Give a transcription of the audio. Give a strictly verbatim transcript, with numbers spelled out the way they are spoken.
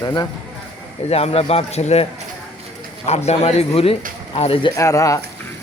তাই না? এই যে আমরা বাপ ছেলে আড্ডা মারি ঘুরি, আর এই যে এরা।